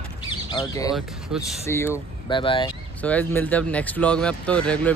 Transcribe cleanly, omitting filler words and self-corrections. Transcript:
Okay, और कुछ। see you, bye bye. So guys मिलते हैं अब नेक्स्ट व्लॉग में, अब तो रेगुलर।